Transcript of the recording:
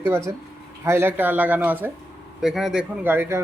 দেখতে পাচ্ছেন highlight tyre লাগানো আছে। তো এখানে দেখুন গাড়িটার।